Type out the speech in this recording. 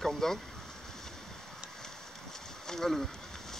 Come down. On va le.